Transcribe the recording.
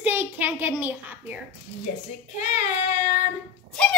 Day can't get any happier. Yes, it can. Tim.